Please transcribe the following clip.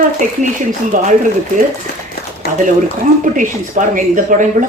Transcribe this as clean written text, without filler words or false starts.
டெக்னீஷியன்ஸும் வாழ்கிறதுக்கு அதில் ஒரு காம்படிஷன்ஸ் பாருங்கள். இந்த படம் இவ்வளோ.